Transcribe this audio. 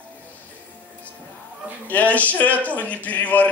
Я еще этого не переварил.